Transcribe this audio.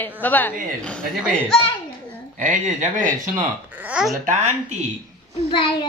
বাবা। যাবে, এই যে যাবে, শোনো, বলো তান্তি।